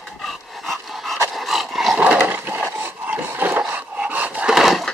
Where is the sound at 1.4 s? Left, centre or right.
Centre.